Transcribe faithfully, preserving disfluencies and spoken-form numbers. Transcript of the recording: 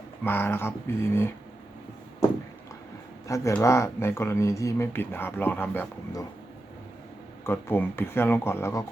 มานะครับวิธีนี้ ถ้าเกิดว่าในกรณีที่ไม่ปิดนะครับ ลองทำแบบผมดู กดปุ่มปิดเครื่องลงก่อนแล้วก็